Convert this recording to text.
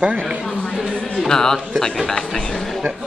Back. No, I'll take me back, thank you.